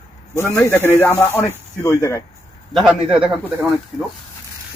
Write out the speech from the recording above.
বলেন নাই, দেখেন এই যে আমরা অনেক ছিল ওই জায়গায়, দেখান এই জায়গায়, দেখান তো, দেখেন অনেক ছিল।